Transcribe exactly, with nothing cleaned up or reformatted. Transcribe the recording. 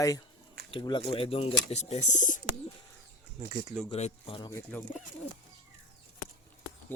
Ay, tigbla ko edong gat pespes. Nagkitlog right parang itlog.